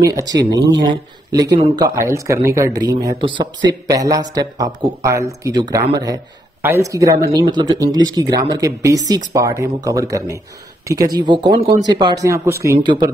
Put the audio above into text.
में अच्छे नहीं हैं लेकिन उनका आइल्स करने का ड्रीम है, तो सबसे पहला स्टेप आपको आइल्स की जो ग्रामर है, आइल्स की ग्रामर नहीं मतलब जो इंग्लिश की ग्रामर के बेसिक्स पार्ट हैं वो कवर करने। ठीक है जी, वो कौन कौन से पार्ट्स हैं आपको स्क्रीन के ऊपर।